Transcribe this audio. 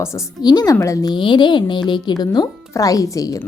Process. ഇനി നമ്മൾ നേരെ എണ്ണയിലേക്ക് ഇടുന്നു, ഫ്രൈ ചെയ്യുന്നു.